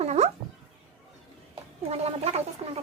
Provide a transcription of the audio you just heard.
ఇదిగోండి, ఇలా ముద్దలా కలిపేసుకున్నాం.